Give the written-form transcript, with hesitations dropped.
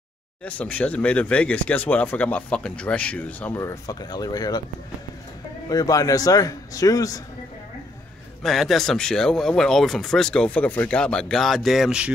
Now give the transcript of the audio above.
There's some shit. I just made it to Vegas. Guess what? I forgot my fucking dress shoes. I'm a fucking LA right here. Look. What are you buying there, sir? Shoes? Man, that's some shit. I went all the way from Frisco. Fucking forgot my goddamn shoes.